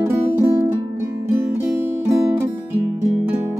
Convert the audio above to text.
(no speech)